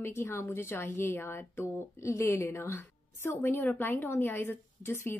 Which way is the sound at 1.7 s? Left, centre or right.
Left.